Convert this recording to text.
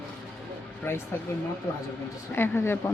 Price থাকবে মাত্র 1050 টাকা। 1050।